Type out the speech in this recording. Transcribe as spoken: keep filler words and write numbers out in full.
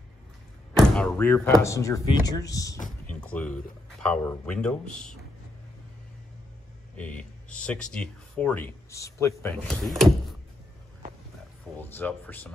Our rear passenger features include power windows, a sixty forty split bench seat that folds up for some